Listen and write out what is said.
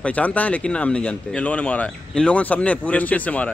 पहचानता है लेकिन हम नहीं जानते। इन लोगों ने मारा है? इन लोगों ने सबने पूरे किस चीज़ से मारा है?